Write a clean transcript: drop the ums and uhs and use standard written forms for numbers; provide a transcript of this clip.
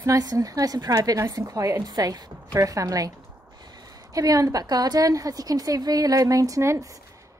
Nice and private, nice and quiet and safe for a family. Here we are in the back garden. As you can see, really low maintenance.